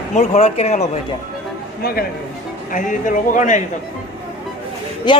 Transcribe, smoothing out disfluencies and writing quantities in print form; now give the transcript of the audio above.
মোৰ ঘৰত কেনেকৈ ল'ব এতিয়া? মই কেনেকৈ ল'ম? আহি যেতিয়া ল'বৰ কাৰণে আহিছোঁ তাত। ইয়াৰ।